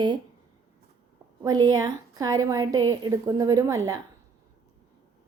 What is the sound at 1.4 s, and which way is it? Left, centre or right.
A woman's voice, centre.